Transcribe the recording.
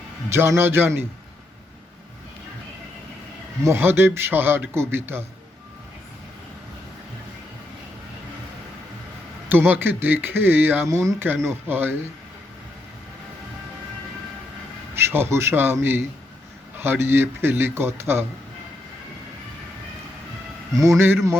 জানাজানি, মহাদেব সাহার কবিতা। তোমাকে দেখে এমন কেন হয়, সহসা আমি হারিয়ে ফেলি কথা। মনের।